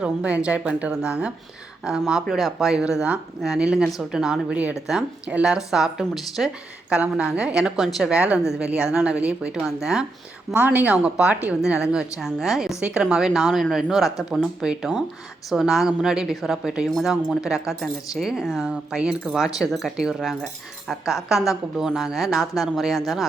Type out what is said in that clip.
ரொம்ப என்ஜாய் பண்ணிட்டு இருந்தாங்க. மாப்பிள்ளையோட அப்பா இவர் தான். நில்லுங்கன்னு சொல்லிட்டு நானும் வீடியோ எடுத்தேன். எல்லோரும் சாப்பிட்டு முடிச்சுட்டு கிளம்புனாங்க. எனக்கு கொஞ்சம் வேலை இருந்தது வெளியே, அதனால் நான் வெளியே போயிட்டு வந்தேன். மார்னிங் அவங்க பாட்டி வந்து நலங்கு வச்சாங்க. சீக்கிரமாகவே நானும் என்னோட இன்னொரு அத்தை பொண்ணும் போயிட்டோம். ஸோ நாங்கள் முன்னாடியே பிஃபோராக போயிட்டோம். இவங்க தான் அவங்க 3 பேர் அக்கா தங்கச்சி. பையனுக்கு வாட்ச் ஏதோ கட்டி விட்றாங்க. அக்கான்னு தான் கூப்பிடுவோம் நாங்கள். நாத்தனார் முறையாக இருந்தாலும்.